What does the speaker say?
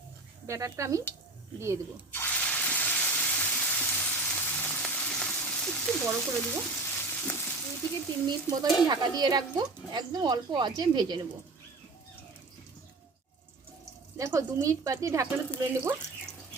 ব্যাটারটা আমি দিয়ে দেবো, একটু বড় করে দেবো। 2 থেকে 3 মিনিট মতো আমি ঢাকা দিয়ে রাখবো, একদম অল্প আঁচে ভেজে নেব। দেখো 2 মিনিট বাদে ঢাকনাটা তুলে নেব।